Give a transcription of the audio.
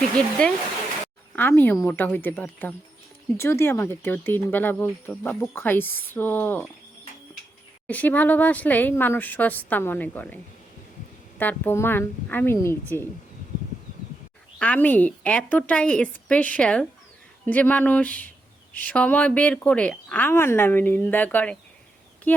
Ticket দে। আমিও মোটা হইতে পারতাম যদি আমাকে কেউ তিন বেলা বলতো, বাবু খাইছো। বেশি ভালোবাসলেই মানুষ সস্তা মনে করে, তার প্রমাণ আমি নিজেই। আমি এতটাই স্পেশাল যে মানুষ সময় বের করে আমার নামে নিন্দা করে। কি।